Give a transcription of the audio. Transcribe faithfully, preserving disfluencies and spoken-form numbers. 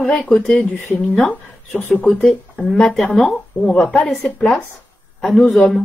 Mauvais côté du féminin, sur ce côté maternant, où on va pas laisser de place à nos hommes.